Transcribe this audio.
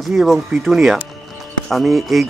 এবং পিটুনিয়া আমি এই